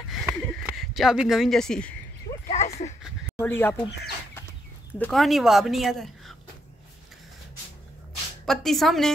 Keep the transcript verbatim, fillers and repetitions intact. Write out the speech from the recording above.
चाबी गवी जैसी। थोड़ी आपू दुकान ही वाब नहीं है ते। पत्ती सामने।